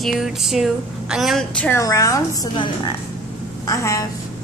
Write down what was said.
You to, I'm going to turn around so then I have.